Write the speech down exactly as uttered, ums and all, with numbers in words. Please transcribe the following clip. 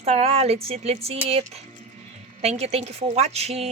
Tara, let's eat, let's eat. Thank you, thank you for watching.